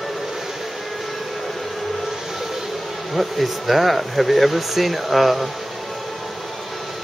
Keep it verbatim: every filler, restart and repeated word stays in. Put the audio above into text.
What is that? Have you ever seen a